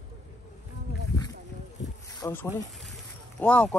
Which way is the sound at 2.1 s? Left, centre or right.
Centre.